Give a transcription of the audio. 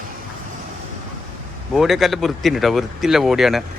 ബോഡിയൊക്കെ നല്ല വൃത്തിയുണ്ട് കേട്ടോ, വൃത്തിയുള്ള ബോഡിയാണ്.